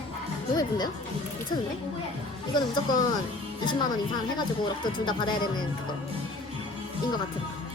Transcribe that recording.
너무 예쁜데요? 미쳤는데? 이거는 무조건 20만 원 이상 해가지고 럭드 둘 다 받아야 되는 그거 인 것 같아요.